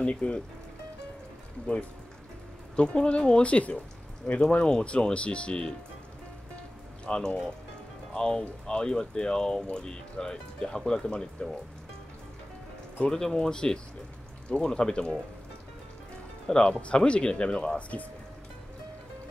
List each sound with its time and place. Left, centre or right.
0.0 s speech: left
2.7 s speech: centre
7.1 s speech: centre
13.0 s speech: centre
16.4 s speech: centre